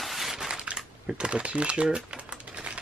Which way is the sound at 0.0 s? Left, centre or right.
Centre.